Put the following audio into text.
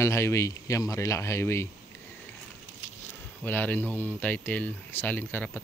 Highway, yan, Marilaque Highway. Wala rin hong title, salin karapat.